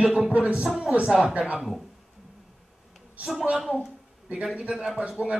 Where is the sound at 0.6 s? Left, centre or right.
Centre.